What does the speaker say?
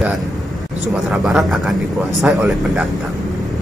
Dan Sumatera Barat akan dikuasai oleh pendatang.